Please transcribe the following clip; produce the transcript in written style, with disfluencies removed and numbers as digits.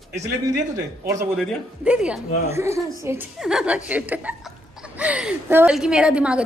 इसलिए नहीं दिया तुझे, और सबको दे दिया। दे दिया। हाँ। Shit, shit. तो बल्कि मेरा दिमाग।